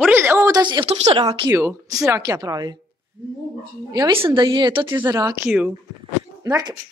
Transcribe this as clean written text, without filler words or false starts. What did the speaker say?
What is, oh, jel to za rakiju? To se rakija pravi. Moguće. Ja mislim da je, to ti je za rakiju. Onak,